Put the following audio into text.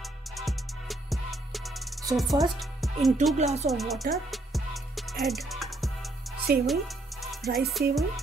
So first, in 2 glass of water, add sevai, rice sevai.